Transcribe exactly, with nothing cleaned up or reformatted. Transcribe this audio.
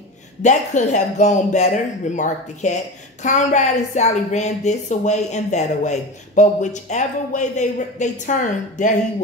That could have gone better, remarked the cat. Conrad and Sally ran this away and that away, but whichever way they, they turned, there he